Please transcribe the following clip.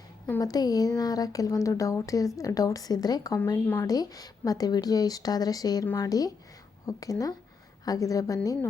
ಮತ್ತು ಏನಾರ ಕೆಲವೊಂದು ಡೌಟ್ಸ್ ಇದ್ದರೆ ಕಾಮೆಂಟ್ ಮಾಡಿ, ಮತ್ತು ವಿಡಿಯೋ ಇಷ್ಟ ಆದರೆ ಶೇರ್ ಮಾಡಿ, ಓಕೆನಾ? ಹಾಗಿದ್ರೆ ಬನ್ನಿ.